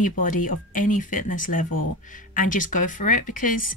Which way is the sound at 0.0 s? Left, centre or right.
Centre.